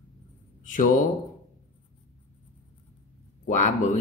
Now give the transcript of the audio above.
Số quả bưởi.